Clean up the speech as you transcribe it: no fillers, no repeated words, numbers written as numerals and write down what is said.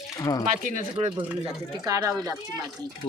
मातीनं सगळं भरून जाते, ते काढावी लागते माती.